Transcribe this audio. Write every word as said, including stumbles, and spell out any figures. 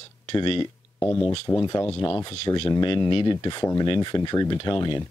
To the almost one thousand officers and men needed to form an infantry battalion.